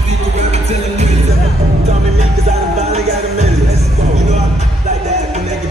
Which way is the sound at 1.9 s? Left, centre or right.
Right.